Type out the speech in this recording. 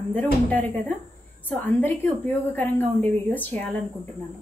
అందరూ ఉంటారు కదా, సో అందరికీ ఉపయోగకరంగా ఉండే వీడియోస్ చేయాలనుకుంటున్నాను.